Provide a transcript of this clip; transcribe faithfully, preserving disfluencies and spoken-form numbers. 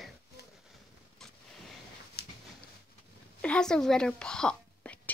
It has a redder pop.